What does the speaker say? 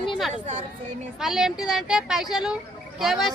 మేము అడుగుతున్నాం. మళ్ళీ ఏంటిదంటే పైసలు కేవైసీ.